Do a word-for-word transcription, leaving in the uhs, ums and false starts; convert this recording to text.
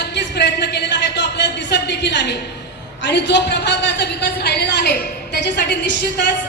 नक्कीच प्रयत्न केलेला आहे, तो आपल्याला दिसत देखील आहे आणि जो प्रभागाचा विकास राहिलेला आहे त्याच्यासाठी निश्चितच.